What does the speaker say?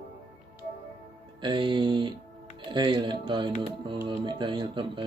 Ei eilen tainnut olla mitään iltapäivällä.